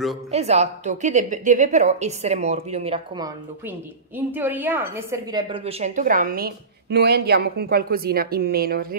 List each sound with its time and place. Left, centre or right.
0.3 s a woman's voice: right